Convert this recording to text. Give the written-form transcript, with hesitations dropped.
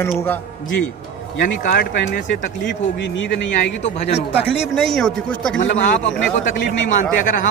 होगा। जी, यानी कार्ड पहनने से तकलीफ होगी, नींद नहीं आएगी तो भजन होगा। तकलीफ नहीं होती, कुछ तकलीफ मतलब आप अपने को तकलीफ नहीं मानते। अगर।